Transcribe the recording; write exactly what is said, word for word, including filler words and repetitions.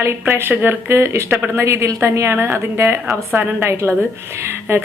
പ്രേക്ഷകർക്ക് ഇഷ്ടപ്പെടുന്ന രീതിയിൽ തന്നെയാണ് അതിന്റെ അവസാനം ഉണ്ടായിട്ടുള്ളത്.